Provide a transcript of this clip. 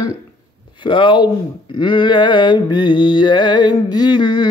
الفضل بيد.